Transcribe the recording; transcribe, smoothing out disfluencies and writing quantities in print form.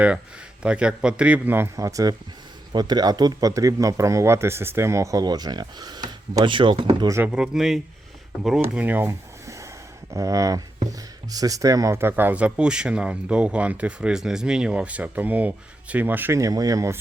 Так, як потрібно, а тут потрібно промивати систему охолодження. Бачок дуже брудний, бруд в ньому. Система така запущена, довго антифриз не змінювався, тому в цій машині миємо.